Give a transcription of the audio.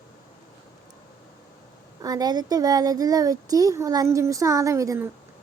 அதை எடுத்து வேறு இதில் வச்சு ஒரு 5 நிமிஷம் ஆற விடணும்.